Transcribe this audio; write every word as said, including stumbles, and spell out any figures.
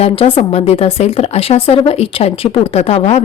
यांच्या संबंधित असेल तर अशा सर्व इच्छांची पूर्तता व्हावी.